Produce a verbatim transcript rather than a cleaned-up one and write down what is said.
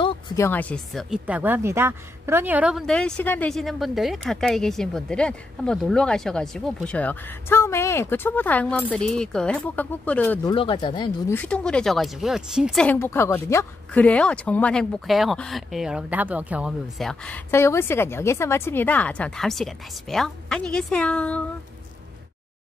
구경하실 수 있다고 합니다. 그러니 여러분들 시간 되시는 분들, 가까이 계신 분들은 한번 놀러 가셔가지고 보셔요. 처음에 그 초보 다육맘들이 그 행복한 꽃그릇 놀러 가잖아요. 눈이 휘둥그레져 가지고요. 진짜 행복하거든요. 그래요? 정말 행복해요. 예, 여러분들 한번 경험해 보세요. 자, 이번 시간 여기서 마칩니다. 전 다음 시간 다시 봬요. 안녕히 계세요.